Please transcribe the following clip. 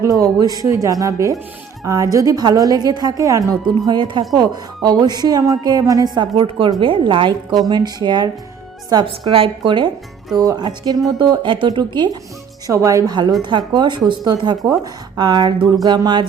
অবশ্যই জানাবে। আর যদি ভালো লেগে থাকে আর নতুন হয়ে থাকো, অবশ্যই আমাকে মানে সাপোর্ট করবে, like, comment, share, subscribe করে। তো আজকের মতো এতটুকুই। সবাই ভালো থাকো, সুস্থ থাকো, আর দুর্গা মা।